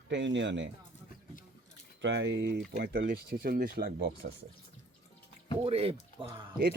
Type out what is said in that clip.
একটা ইউনিয়নে প্রায় 45-46 লাখ বক্স আছে। ওরে বাপ!